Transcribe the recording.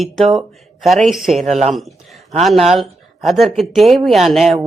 கரை சேரலாம். ஆனால் அதற்கு தேவையான